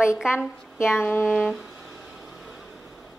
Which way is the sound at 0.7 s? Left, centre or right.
Left.